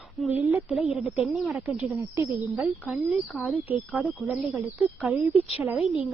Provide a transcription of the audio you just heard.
உங்கள் இல்லத்தில் 2 தென்னை மரக்கன்றுகள் நட்டு வையுங்கள். கண்ணு காது கேட்காத குழந்தைகளுக்கு கல்வி செலவை நீங்கள்.